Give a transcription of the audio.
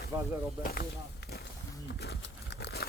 2.0 benzyna i nic.